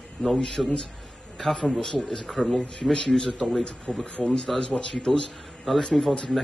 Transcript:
No, you shouldn't. Catherine Russell is a criminal. She misuses donated public funds. That is what she does. Now let's move on to the next.